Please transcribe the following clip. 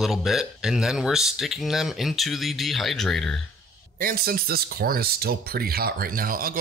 Little bit, and then we're sticking them into the dehydrator. And since this corn is still pretty hot right now, I'll go